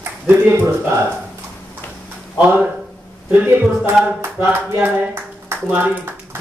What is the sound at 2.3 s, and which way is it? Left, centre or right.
Speech, centre.